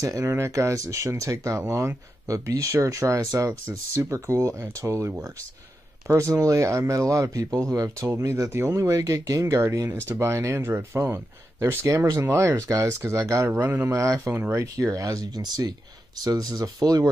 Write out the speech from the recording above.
Internet, guys, it shouldn't take that long, but be sure to try this out because it's super cool and it totally works. Personally, I met a lot of people who have told me that the only way to get GameGuardian is to buy an Android phone. They're scammers and liars, guys, because I got it running on my iPhone right here, as you can see. So this is a fully working